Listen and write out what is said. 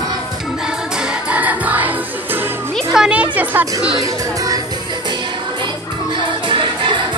Niko neće sad kiša.